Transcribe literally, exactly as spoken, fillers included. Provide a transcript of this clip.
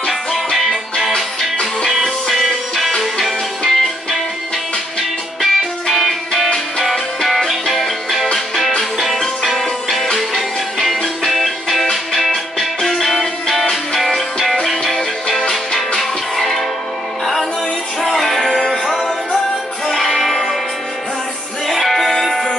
I know you try to hold on close, but it's slipping through.